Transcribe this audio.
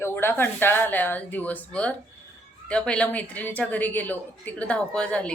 एवढा कंटाळा आलाय आज दिवसभर. त्या पहिल्या मैत्रिणीच्या घरी गेलो, तिकडे धावपळ झाली.